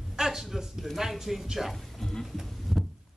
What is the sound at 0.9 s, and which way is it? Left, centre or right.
Speech, centre.